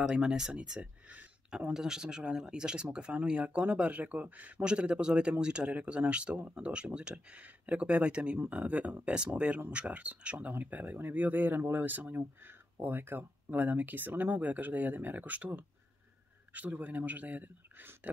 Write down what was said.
Ima nesanice. A onda, znaš što sam još uradila? Izašli smo u kafanu i ja, konobar, rekao, možete li da pozovete muzičare, rekao, za naš sto, a došli muzičari. Rekao, pevajte mi pesmu o vernom muškarcu. Znaš, onda oni pevaju. On je bio veran, voleo je samo nju. Ovaj kao, gleda me kiselo. Ne mogu ja, kaže, da jedem. Ja rekao, što? Što ljubavi ne možeš da jedeš?